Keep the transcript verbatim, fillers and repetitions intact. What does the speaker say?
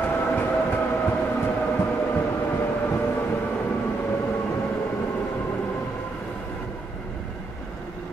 (no speech)